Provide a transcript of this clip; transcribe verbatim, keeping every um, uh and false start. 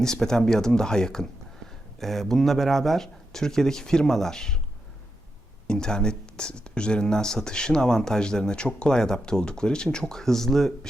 Nispeten bir adım daha yakın. Bununla beraber Türkiye'deki firmalar internet üzerinden satışın avantajlarına çok kolay adapte oldukları için çok hızlı bir